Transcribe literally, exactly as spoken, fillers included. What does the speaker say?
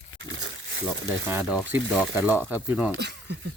เลาะได้หาดอกสิบดอกกันเลาะครับพี่น้อง